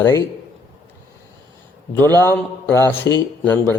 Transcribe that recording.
வரை. துலாம் ராசி நண்பர்கள்.